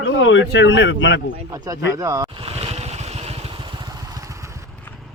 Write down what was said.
ఇటు సైడ్ ఉండేవి మనకు. అచ్చా అచ్చా, అదా.